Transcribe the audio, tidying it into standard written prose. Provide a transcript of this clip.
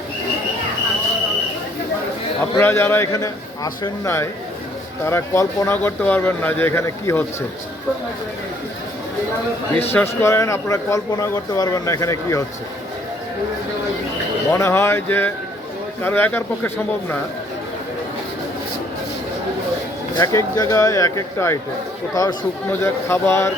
আপনারা যারা এখানে আসেন নাই তারা কল্পনা করতে পারবেন না যে এখানে কি হচ্ছে। বিশ্বাস করেন, আপনারা কল্পনা করতে পারবেন না এখানে কি হচ্ছে। মনে হয় যে কারো একার পক্ষে সম্ভব না। এক এক জায়গায় এক একটা আইটেম, কোথাও শুকনো যে খাবার।